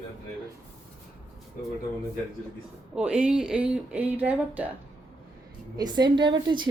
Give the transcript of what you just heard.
ওটা মনে হয় ঝাড়ি দিছে। ও এই এই এই ড্রাইভারটা, এই সেম ড্রাইভারটাই ছিল।